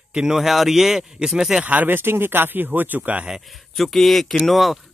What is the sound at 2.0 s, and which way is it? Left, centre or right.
Speech, right.